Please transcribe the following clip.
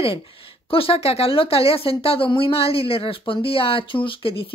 Cosa que a Carlota le ha sentado muy mal y le respondía a Chus que